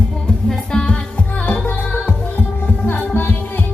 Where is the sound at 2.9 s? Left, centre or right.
Left.